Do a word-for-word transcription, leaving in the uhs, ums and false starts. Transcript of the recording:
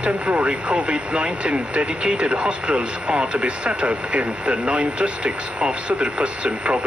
Temporary COVID nineteen dedicated hospitals are to be set up in the nine districts of Sudurpashchim province.